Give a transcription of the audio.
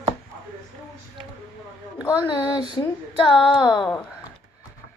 이거는 진짜.